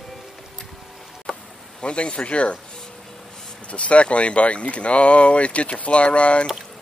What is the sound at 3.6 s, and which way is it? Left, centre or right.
Speech, left.